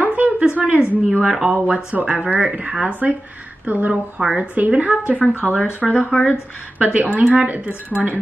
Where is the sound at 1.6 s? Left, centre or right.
Right.